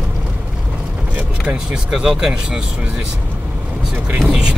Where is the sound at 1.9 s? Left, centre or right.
Centre.